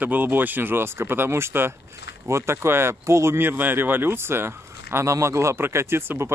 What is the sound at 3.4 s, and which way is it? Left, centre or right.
Speech, right.